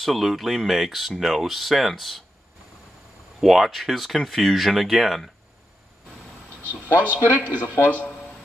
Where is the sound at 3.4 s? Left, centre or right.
Centre.